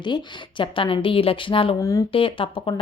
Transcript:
చెప్తానండి. ఈ లక్షణాలు ఉంటే తప్పకుండా.